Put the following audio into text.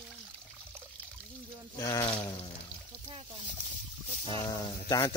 จาน